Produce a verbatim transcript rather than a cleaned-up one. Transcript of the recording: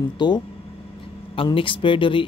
two. Ang next pair diri.